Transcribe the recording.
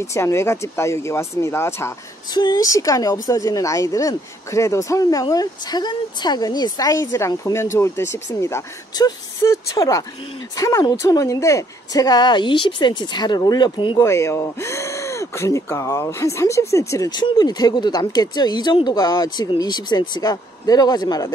위치한 외갓집 다육이 왔습니다. 자, 순식간에 없어지는 아이들은 그래도 설명을 차근차근히 사이즈랑 보면 좋을 듯 싶습니다. 춥스철화 45,000원인데 제가 20cm 자를 올려 본 거예요. 그러니까 한 30cm는 충분히 되고도 남겠죠. 이 정도가 지금 20cm가 내려가지 마라.